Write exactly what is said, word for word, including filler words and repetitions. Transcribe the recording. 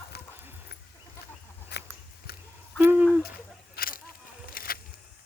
Hmm.